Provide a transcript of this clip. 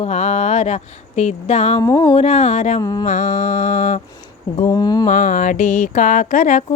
హారతిద్దామురారమ్మ. గుమ్మాడి కాకరకు.